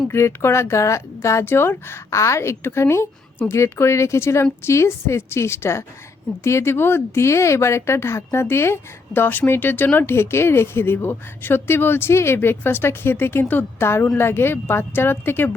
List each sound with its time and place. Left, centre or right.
0.1 s speech: left